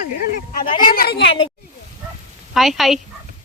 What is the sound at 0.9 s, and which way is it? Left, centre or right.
Speech, left.